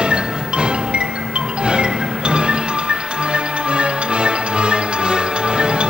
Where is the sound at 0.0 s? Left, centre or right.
Right.